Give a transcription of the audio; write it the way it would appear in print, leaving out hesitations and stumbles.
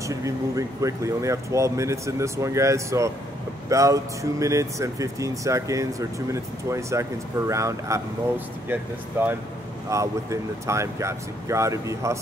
You to be moving quickly. You only have 12 minutes in this one, guys, so about 2 minutes and 15 seconds or 2 minutes and 20 seconds per round at most to get this done within the time cap. So you gotta be hustling.